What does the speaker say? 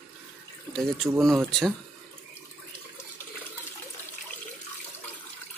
এটাকে চুবানো হচ্ছে।